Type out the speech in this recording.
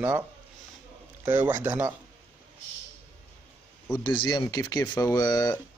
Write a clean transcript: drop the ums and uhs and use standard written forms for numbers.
هنا واحدة هنا، وال deuxième كيف كيف هو.